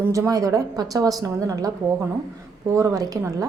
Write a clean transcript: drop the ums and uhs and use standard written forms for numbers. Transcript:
கொஞ்சமாக இதோட பச்சை வாசனை வந்து நல்லா போகணும். போகிற வரைக்கும் நல்லா.